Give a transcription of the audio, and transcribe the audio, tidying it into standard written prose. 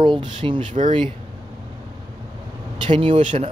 World seems very tenuous and